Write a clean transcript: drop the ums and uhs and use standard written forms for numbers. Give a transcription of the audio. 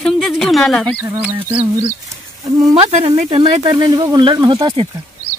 समजेच घेऊन आला. काय करावं आता? मग म्हाताऱ्या नाही तर नाही तर नाही बघून लग्न होत असतात का?